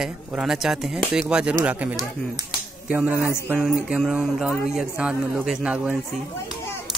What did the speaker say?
और आना चाहते हैं तो एक बार ज़रूर आके मिलें। कैमरामैन राहुल भैया के साथ में लोकेश नागवंशी।